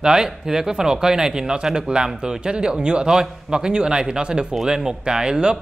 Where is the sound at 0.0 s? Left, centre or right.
Centre.